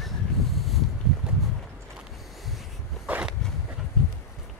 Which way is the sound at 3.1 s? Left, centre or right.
Centre.